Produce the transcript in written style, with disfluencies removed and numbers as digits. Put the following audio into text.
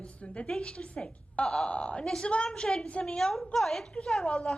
Üstünde değiştirsek. Aa, nesi varmış elbisemin yavrum, gayet güzel vallahi.